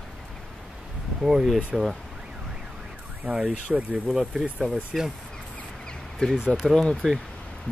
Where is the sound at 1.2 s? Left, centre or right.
Centre.